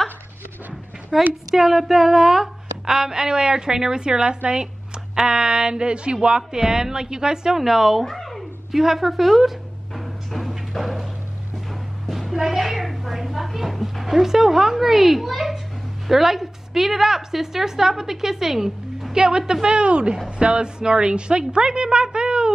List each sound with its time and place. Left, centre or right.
1.1 s a woman's voice: centre; by 6.6 s right
6.6 s a woman's voice: centre
7.5 s a woman's voice: centre
8.0 s a sound: centre
8.7 s a sound: centre
10.7 s music: centre
12.1 s a sound: centre
14.1 s a woman's voice: centre
19.1 s a woman's voice: right
19.8 s a woman's voice: right